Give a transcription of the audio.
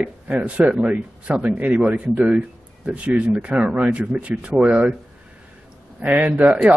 And it's certainly something anybody can do that's using the current range of Mitutoyo. And yeah,